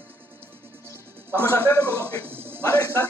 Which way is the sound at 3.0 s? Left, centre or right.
Left.